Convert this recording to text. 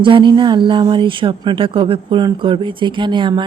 জানি না আল্লাহ আমার এই স্বপ্নটা কবে পূরণ করবে, যেখানে আমার।